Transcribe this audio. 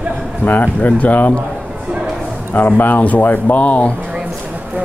Matt, good job. Out of bounds, white ball. Miriam's gonna throw.